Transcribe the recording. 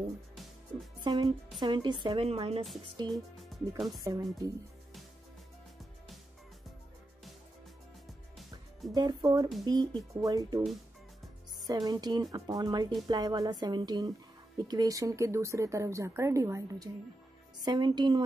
77 minus 60 becomes 17. Therefore b equal to 17 upon multiply वाला 17 equation के दूसरे तरफ जाकर डिवाइड हो जाएगा। 17।